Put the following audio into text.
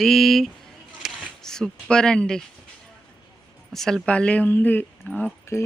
Super అండి, అసలు భలే ఉంది. ఓకే.